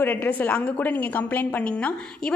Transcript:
Redressal அங்கே கூட நீங்கள் கம்ப்ளைண்ட் பண்ணிங்கன்னா ஈவன்.